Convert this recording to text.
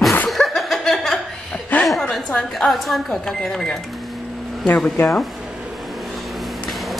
Hold on, time. Oh, time cook. Okay, there we go. There we go.